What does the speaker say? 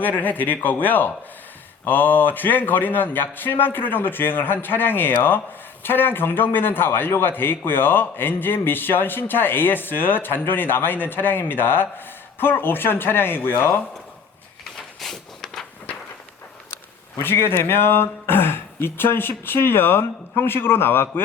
소개를 해 드릴 거고요. 주행 거리는 약 7만 킬로 정도 주행을 한 차량이에요. 차량 경정비는 다 완료가 돼 있고요. 엔진, 미션, 신차 AS 잔존이 남아있는 차량입니다. 풀 옵션 차량이고요. 보시게 되면 2017년 형식으로 나왔고요.